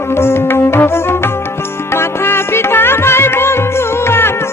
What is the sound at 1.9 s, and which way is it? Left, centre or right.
Music, left.